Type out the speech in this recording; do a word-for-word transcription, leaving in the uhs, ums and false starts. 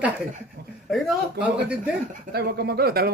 Ayun o, hawak ang dibdib. Tay, huwag ka magulo. Dalawa.